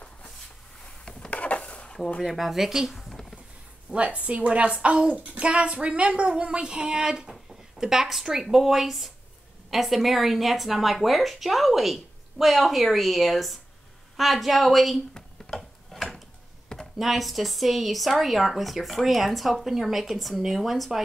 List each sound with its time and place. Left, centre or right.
1.3 s a sound: left
2.2 s speech: centre
3.0 s a sound: centre
3.9 s a woman's voice: right; by 15.0 s centre
15.5 s tick-tock: centre
17.0 s speech: centre